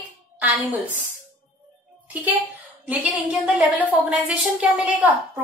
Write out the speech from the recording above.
Animals, ठीक है, लेकिन इनके अंदर level of organisation क्या मिलेगा?